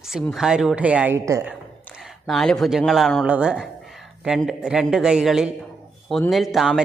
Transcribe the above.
സിംഹാരൂഢയായിട്ട് നാല് ഭുജങ്ങളാണുള്ളത്. രണ്ട് കൈകളിൽ ഒന്നിൽ താമര.